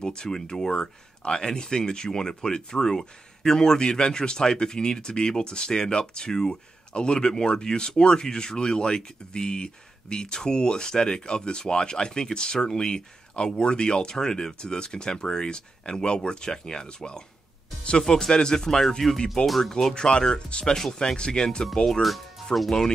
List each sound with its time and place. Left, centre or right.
0.0 s speech: left; by 19.7 s centre
19.7 s speech: centre
22.0 s speech: centre